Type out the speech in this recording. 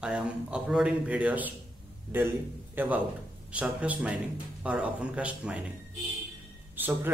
I am uploading videos daily about surface mining or opencast mining. So friends,